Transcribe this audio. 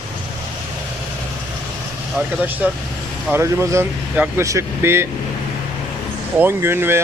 Arkadaşlar, aracımızın yaklaşık bir 10 gün veya